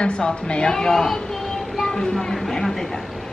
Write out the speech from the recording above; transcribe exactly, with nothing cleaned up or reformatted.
Sa till mig att jag skulle smaka på mig. Vänta lite.